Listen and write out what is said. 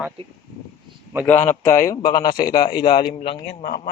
Maghahanap tayo. Baka nasa ilalim lang yan, mama.